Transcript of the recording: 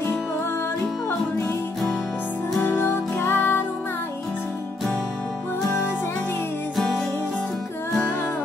Holy, holy is the Lord God Almighty, who was and is and is to come.